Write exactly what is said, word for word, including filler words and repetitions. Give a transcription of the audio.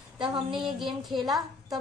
तब हमने ये गेम खेला। तब।